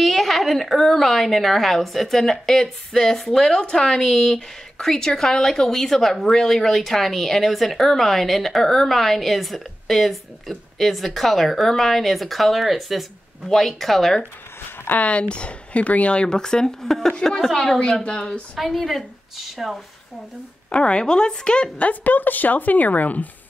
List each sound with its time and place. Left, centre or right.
0.0 s a woman's voice: centre
13.5 s a woman's voice: centre
15.0 s speech: left; by 17.7 s centre
18.0 s speech: left
18.6 s a woman's voice: centre
20.7 s speech: left
21.8 s speech: left